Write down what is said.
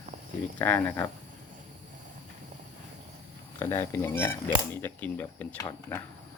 ทิวิก้านะครับ ก็ได้เป็นอย่างเงี้ย เดี๋ยววันนี้จะกินแบบเป็นช็อตนะ